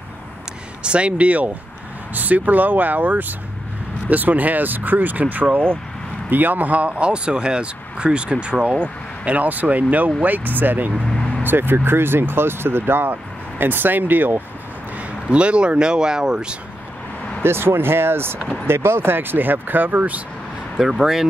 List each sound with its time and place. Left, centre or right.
0.8 s speech: right
11.1 s vehicle: centre
11.4 s speech: right
15.0 s speech: right
17.4 s speech: right
20.7 s speech: centre